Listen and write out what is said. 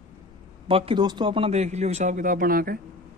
बाकी दोस्तों अपना देख लियो हिसाब किताब बना के।